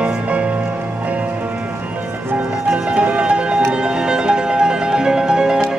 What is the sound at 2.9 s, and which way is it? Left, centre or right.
Music, right.